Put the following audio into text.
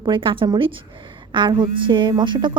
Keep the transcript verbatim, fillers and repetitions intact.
উপরে কাঁচামরিচ আর হচ্ছে মশলাটা।